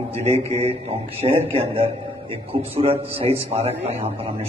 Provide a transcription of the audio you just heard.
जिले के टोंक शहर के अंदर एक खूबसूरत शहीद स्मारक का यहाँ पर हमने।